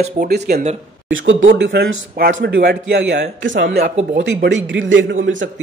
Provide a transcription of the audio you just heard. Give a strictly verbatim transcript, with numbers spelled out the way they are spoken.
स्पोर्टिस के अंदर इसको दो डिफरेंट पार्ट्स में डिवाइड किया गया है। इसके सामने आपको बहुत ही बड़ी ग्रिल देखने को मिल सकती है।